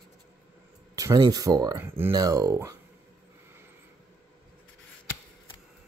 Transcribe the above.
24. No.